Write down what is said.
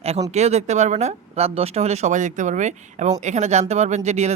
এখন কেউ দেখতে পারবে না, রাত 10টা হলে সবাই দেখতে পারবে এবং এখানে জানতে পারবেন যে ডিএলএস।